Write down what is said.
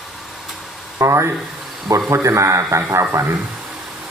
ร้อยบทพจนาต่างพาฝัน